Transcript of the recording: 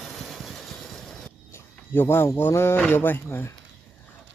យប់ហើយបងប្អូនអើយយប់ហើយបាទ។